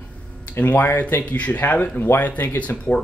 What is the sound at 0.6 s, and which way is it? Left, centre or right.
Speech, left.